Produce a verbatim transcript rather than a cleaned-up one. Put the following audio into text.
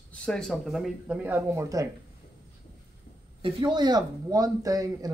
Say something. Let me let me add one more thing. If you only have one thing in